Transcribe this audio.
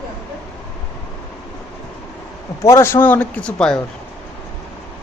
পড়ার সময় অনেক কিছু পায় ওর।